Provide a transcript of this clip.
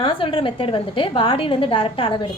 நான் சொல்கிற மெத்தட் வந்துட்டு பாடியிலேருந்து டேரெக்டாக அளவு எடுத்து.